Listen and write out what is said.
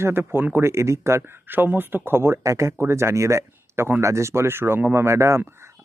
সাথে ফোন করে এদিককার সমস্ত খবর এক এক করে জানিয়ে দেয়। তখন রাজেশ বলে, সুরঙ্গমা ম্যাডাম,